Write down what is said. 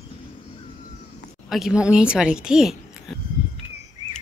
अघि म उहीँ चढेको थिएँ।